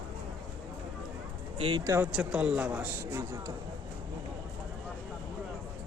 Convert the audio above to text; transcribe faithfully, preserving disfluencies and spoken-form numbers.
এইটা হচ্ছে তল্লা বাঁশ, এই যে।